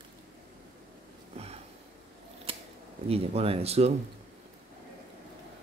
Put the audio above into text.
Nhìn những con này là sướng.